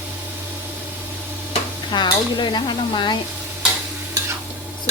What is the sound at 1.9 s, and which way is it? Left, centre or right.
Stir, left.